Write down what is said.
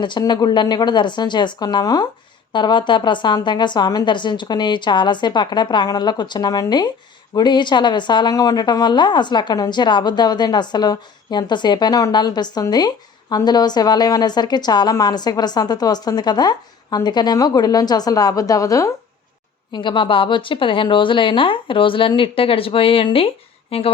చిన్న చిన్న గుళ్ళన్నీ కూడా దర్శనం చేసుకున్నాము. తర్వాత ప్రశాంతంగా స్వామిని దర్శించుకుని చాలాసేపు అక్కడే ప్రాంగణంలో కూర్చున్నామండి. గుడి చాలా విశాలంగా ఉండటం వల్ల అసలు అక్కడ నుంచి రాబుద్ది అవ్వదండి. అసలు ఎంతసేపు అయినా ఉండాలనిపిస్తుంది. అందులో శివాలయం అనేసరికి చాలా మానసిక ప్రశాంతత వస్తుంది కదా, అందుకనేమో గుడిలోంచి అసలు రాబుద్ది అవ్వదు. ఇంకా మా బాబు వచ్చి 15 రోజులైనా రోజులన్నీ ఇట్టే గడిచిపోయాయండి. ఇంకా.